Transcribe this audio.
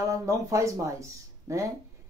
Ela não faz mais, né?